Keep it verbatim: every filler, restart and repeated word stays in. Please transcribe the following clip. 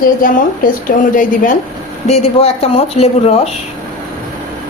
যে যেমন টেস্ট অনুযায়ী দিবেন। দিয়ে দিব এক চামচ লেবুর রস।